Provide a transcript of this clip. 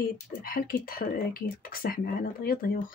بحال كيتقصح معنا دغيا دغيا.